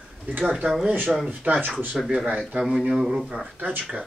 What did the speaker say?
И как там, видишь, он в тачку собирает, там у него в руках тачка.